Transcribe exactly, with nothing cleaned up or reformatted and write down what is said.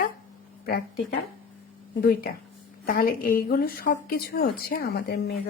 Practical দুইটা। তাহলে এইগুলো সব কিছু হচ্ছে আমাদের মেজর।